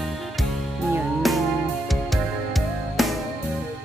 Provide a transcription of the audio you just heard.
Me nyuam